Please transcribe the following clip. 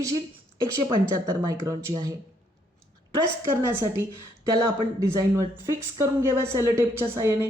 Sheet 175 मायक्रॉनची आहे. Trust करण्यासाठी त्याला आपण डिझाईनवर फिक्स करून घेऊया सेलोटेपच्या साहाय्याने.